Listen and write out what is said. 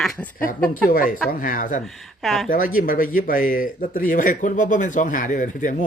ครับลงคิวไว้25ซั่นครับแต่ว่ายิ้มไปยิบไปลอตเตอรี่ไว้คนว่าบ่แม่น25เด้อแตงโม